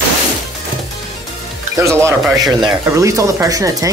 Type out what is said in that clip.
There's a lot of pressure in there. I released all the pressure in the tank.